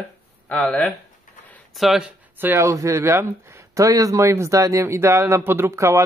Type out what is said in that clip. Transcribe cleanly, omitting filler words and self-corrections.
Ale coś, co ja uwielbiam, to jest moim zdaniem idealna podróbka.